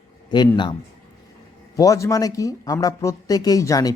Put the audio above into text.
এর নাম। পজ মানে কি আমরা প্রত্যেকেই জানি।